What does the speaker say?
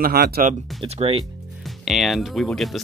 In the hot tub, it's great, and we will get this